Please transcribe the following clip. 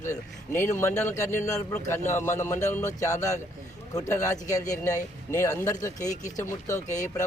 నేను మండలం కన్వీనర్ మన మండలంలో చాలా కుట్ర రాజకీయాలు జరిగినాయి. నేను అందరితో కే కృష్ణమూర్తితో, కే.